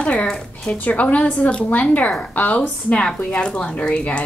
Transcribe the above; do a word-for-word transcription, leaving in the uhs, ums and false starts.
Another pitcher. Oh no, this is a blender. Oh snap, we got a blender, you guys.